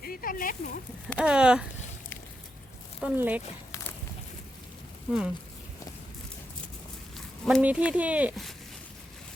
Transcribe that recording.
นี่ต้นเล็กหนู เออ ต้นเล็ก มันมีที่ที่